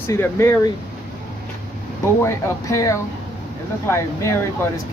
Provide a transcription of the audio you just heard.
See the Mary Boy Appel. It looked like Mary, but it's